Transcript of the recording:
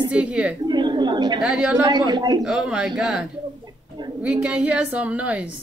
Still here? Daddy Olopo, oh my God. We can hear some noise.